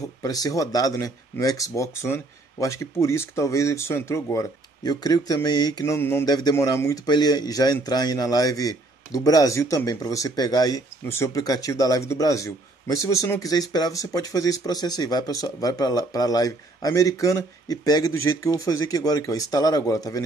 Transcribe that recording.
Para ser rodado, né, no Xbox One. Eu acho que por isso que talvez ele só entrou agora. Eu creio que também aí que não deve demorar muito para ele já entrar aí na live do Brasil também, para você pegar aí no seu aplicativo da Live do Brasil. Mas se você não quiser esperar, você pode fazer esse processo aí. Vai para a live americana e pega do jeito que eu vou fazer aqui agora, aqui, ó, instalar agora, tá vendo?